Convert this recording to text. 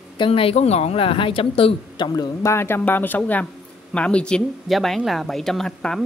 Cần này có ngọn là 2.4, trọng lượng 336g. Mã 19, giá bán là 780.